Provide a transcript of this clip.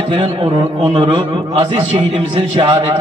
Onuru, aziz şehidimizin şehadeti.